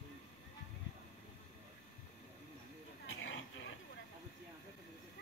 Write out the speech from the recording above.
अब त्यहाँ छ।